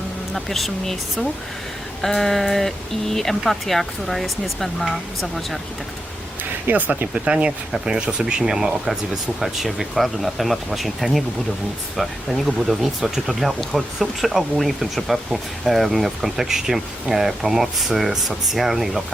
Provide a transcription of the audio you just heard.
Na pierwszym miejscu i empatia, która jest niezbędna w zawodzie architekta. I ostatnie pytanie, ponieważ osobiście miałem okazję wysłuchać wykładu na temat właśnie taniego budownictwa. Taniego budownictwa, czy to dla uchodźców, czy ogólnie w tym przypadku w kontekście pomocy socjalnej, lokalnej.